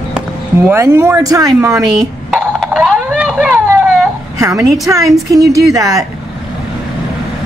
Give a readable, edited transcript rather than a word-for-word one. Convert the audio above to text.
One more time, Mommy. How many times can you do that?